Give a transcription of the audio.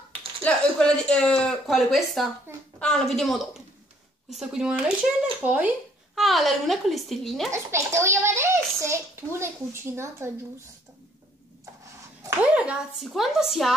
Quella di, quale questa? Ah, la vediamo dopo. Questa qui di una navicella e poi... Ah, la luna con le stelline. Aspetta, voglio vedere se tu l'hai cucinata giusta. Poi ragazzi, quando si